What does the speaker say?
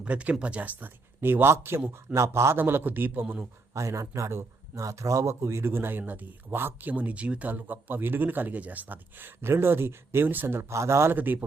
బ్రతికింపజేస్తుంది. నీ వాక్యము నా పాదములకు దీపమును ఆయన అంటున్నాడు, నా త్రోవకు వెలుగునై ఉన్నది. వాక్యము నీ జీవితాల్లో గొప్ప వెలుగును కలిగజేస్తుంది. రెండోది, దేవుని సన్నిధిలో పాదాలకు దీపం.